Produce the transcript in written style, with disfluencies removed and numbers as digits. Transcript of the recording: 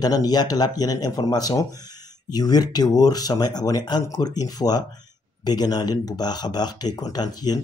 Danañ yaatalaat yeneen information yu wér te wóor. Samay abonné, encore une fois, bégg naa leen bu baax a baax tey kontaan ci yéen.